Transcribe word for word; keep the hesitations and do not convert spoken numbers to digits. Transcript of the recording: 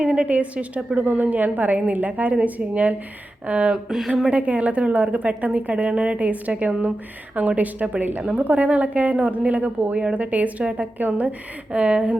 ഇതിന്റെ ടേസ്റ്റ് ഇഷ്ടപ്പെടുന്നൊന്നും ഞാൻ പറയുന്നില്ല. കാര്യം എന്ന് വെച്ച് കഴിഞ്ഞാൽ നമ്മുടെ കേരളത്തിലുള്ളവർക്ക് പെട്ടെന്ന് ഈ കടുകെണ്ണയുടെ ടേസ്റ്റൊക്കെ ഒന്നും അങ്ങോട്ട് ഇഷ്ടപ്പെടില്ല. നമ്മൾ കുറേ നാളൊക്കെ നോർത്ത് ഇന്ത്യയിലൊക്കെ പോയി അവിടുത്തെ ടേസ്റ്റുമായിട്ടൊക്കെ ഒന്ന്.